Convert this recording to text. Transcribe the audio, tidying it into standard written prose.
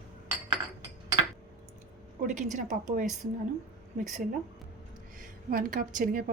ఉడికించిన పప్పు వేస్తున్నాను మిక్సీలో. 1 కప్ శనగపప్పు.